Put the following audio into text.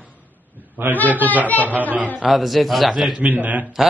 وهي زيت وزعتر هذا. هذا زيت وزعتر. زيت منه.